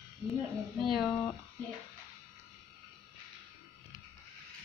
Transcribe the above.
Ayo.